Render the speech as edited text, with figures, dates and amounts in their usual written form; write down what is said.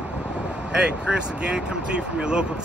Hey, Chris again, coming to you from your local